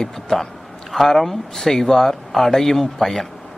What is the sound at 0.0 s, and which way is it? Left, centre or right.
A man's voice, centre.